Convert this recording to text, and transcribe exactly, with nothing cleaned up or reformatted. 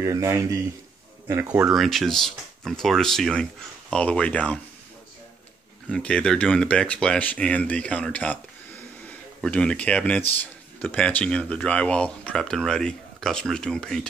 We are ninety and a quarter inches from floor to ceiling all the way down. Okay, they're doing the backsplash and the countertop. We're doing the cabinets, the patching of the drywall, prepped and ready. The customer's doing painting.